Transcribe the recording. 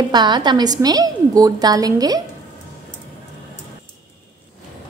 बाद हम इसमें गुड़ डालेंगे।